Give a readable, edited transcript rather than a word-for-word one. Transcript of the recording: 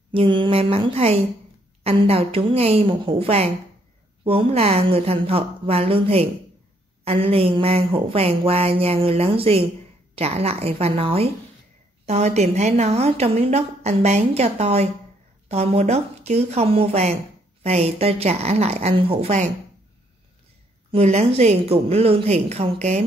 Nhưng may mắn thay, anh đào trúng ngay một hũ vàng. Vốn là người thành thật và lương thiện, anh liền mang hũ vàng qua nhà người láng giềng, trả lại và nói: Tôi tìm thấy nó trong miếng đất anh bán cho tôi. Tôi mua đất chứ không mua vàng, vậy tôi trả lại anh hũ vàng. Người láng giềng cũng lương thiện không kém.